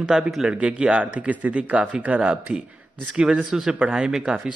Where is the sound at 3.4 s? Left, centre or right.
Centre.